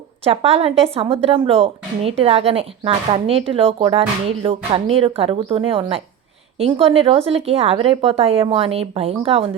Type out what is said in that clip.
చెప్పాలంటే సముద్రంలో నీటిలాగానే నా కన్నీటిలో కూడా నీళ్లు కన్నీరు కరుగుతూనే ఉన్నాయి. ఇంకొన్ని రోజులకి ఆవిరైపోతాయేమో అని భయంగా ఉంది.